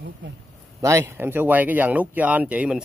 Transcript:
Đây em sẽ quay cái dàn nút cho anh chị mình.